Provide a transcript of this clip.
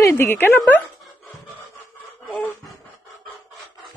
এদিকে কেন আব্বা?